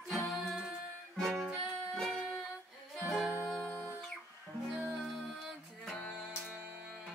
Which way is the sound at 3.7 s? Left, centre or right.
Left.